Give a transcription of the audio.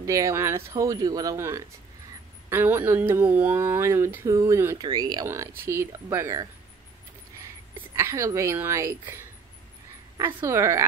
There when I just told you what I want. I don't want no number 1, number 2, number 3. I want a cheeseburger. It's aggravating, like, I swear,